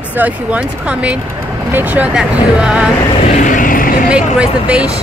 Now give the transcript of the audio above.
So if you want to come in, make sure that you make reservation.